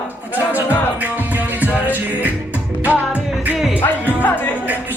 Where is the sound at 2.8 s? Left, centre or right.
Right.